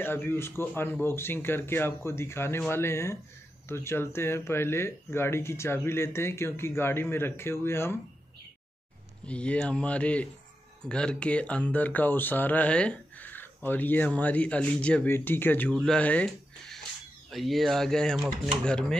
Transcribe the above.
अभी उसको अनबॉक्सिंग करके आपको दिखाने वाले हैं। तो चलते हैं, पहले गाड़ी की चाबी लेते हैं क्योंकि गाड़ी में रखे हुए हम। ये हमारे घर के अंदर का उसारा है और ये हमारी अलीजा बेटी का झूला है। ये आ गए हम अपने घर में।